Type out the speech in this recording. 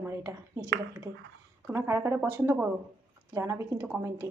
আমার এটা মিষ্টিটা খেতে। তোমরা কারা কারা পছন্দ করো জানাবে কিন্তু কমেন্টে।